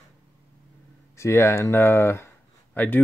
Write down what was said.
So yeah, and I do